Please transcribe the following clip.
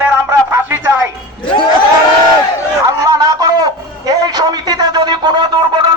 আমরা ফাঁসি চাই। আল্লাহ না করুক, এই সমিতিতে যদি কোনো দুর্ঘটনা।